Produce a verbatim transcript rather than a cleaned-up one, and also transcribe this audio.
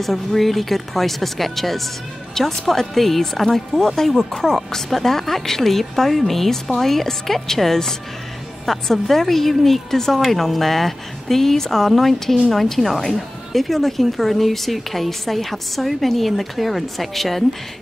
Is a really good price for Skechers. Just spotted these and I thought they were Crocs, but they're actually Foamies by Skechers. That's a very unique design on there. These are nineteen ninety-nine. If you're looking for a new suitcase, they have so many in the clearance section.